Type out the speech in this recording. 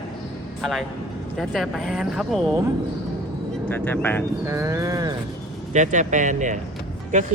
อะไร Jazz Japan ครับผม Jazz Japan Jazz Japan เนี่ยก็คือ